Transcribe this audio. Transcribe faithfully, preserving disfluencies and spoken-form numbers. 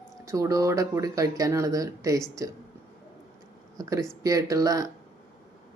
ചൂടോടെ കൂടി കഴിക്കാനാണിത് ടേസ്റ്റ്. ആ ക്രിസ്പി ആയിട്ടുള്ള.